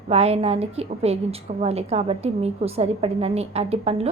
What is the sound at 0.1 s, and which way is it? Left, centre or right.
A woman's voice, right.